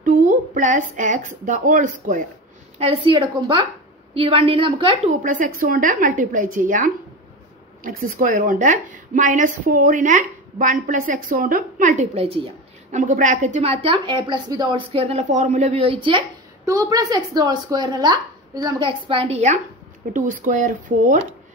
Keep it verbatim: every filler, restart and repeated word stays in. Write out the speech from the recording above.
Two plus x the whole square. L C എടുക്കുമ്പോൾ ഈ വണ്ണിന് നമുക്ക് two plus X കൊണ്ട് മൾട്ടിപ്ലൈ ചെയ്യാം, എക്സ് സ്ക്വയർ കൊണ്ട്. മൈനസ് ഫോറിനെ one plus X കൊണ്ട് മൾട്ടിപ്ലൈ ചെയ്യാം. നമുക്ക് ബ്രാക്കറ്റ് മാറ്റാം. A plus b whole square എന്നുള്ള ഫോർമുല ഉപയോഗിച്ച് two plus x whole square എന്നുള്ള ഇത് നമുക്ക് എക്സ്പാൻഡ് ചെയ്യാം. Two square four.